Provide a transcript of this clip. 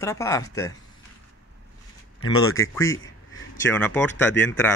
Parte, in modo che qui c'è una porta di entrata.